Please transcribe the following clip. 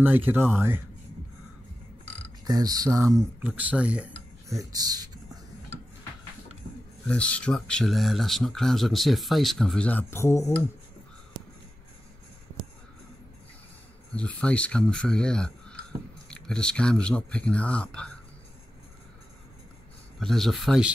Naked eye, there's look, say there's structure there. That's not clouds. I can see a face come through. Is that a portal? There's a face coming through here, but this camera's not picking it up. But there's a face.